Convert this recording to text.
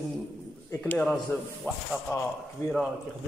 Éclairage بواحد الطاقة كبيرة كيخدم.